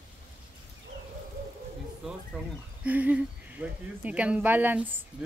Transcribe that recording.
He's so strong. Like he's, You can balance.